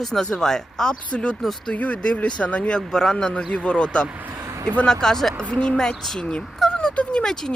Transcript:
Називає. Абсолютно стою і дивлюся на нього, як баран на нові ворота. І вона каже: "В Німеччині". Кажу: "Ну то в Німеччині".